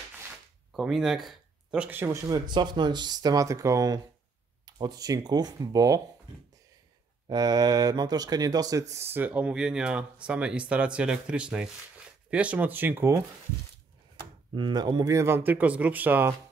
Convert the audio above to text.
Kominek. Troszkę się musimy cofnąć z tematyką odcinków, bo mam troszkę niedosyt z omówienia samej instalacji elektrycznej. W pierwszym odcinku omówiłem Wam tylko z grubsza.